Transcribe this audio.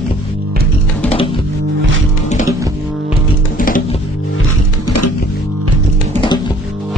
(no speech)